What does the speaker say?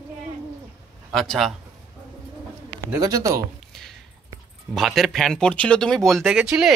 আচ্ছা দেখেছো তো, ভাতের ফ্যান পড়ছিল, তুমি বলতে গেছিলে।